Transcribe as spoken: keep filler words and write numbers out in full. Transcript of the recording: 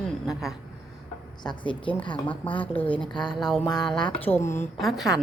นะคะ ศักดิ์สิทธิ์เข้มขลังมาก ๆ เลยนะคะ เรามารับชมพระขัน